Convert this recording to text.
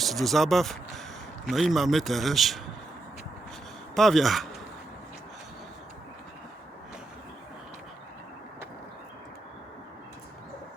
Do zabaw. No i mamy też pawia.